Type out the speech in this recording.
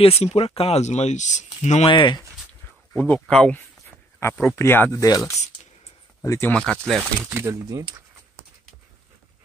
Assim por acaso, mas não é o local apropriado delas. Ali tem uma catleia perdida ali dentro.